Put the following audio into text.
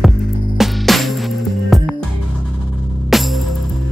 (no speech)